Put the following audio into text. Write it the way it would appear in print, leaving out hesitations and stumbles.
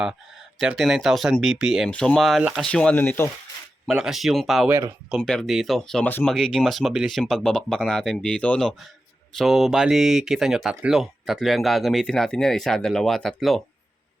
39,000 BPM. So malakas yung ano nito. Malakas yung power compare dito. So mas magiging mas mabilis yung pagbabakbak natin dito, no. So bali kita nyo tatlo. Tatlo yung gagamitin natin yan. Isa, dalawa, tatlo.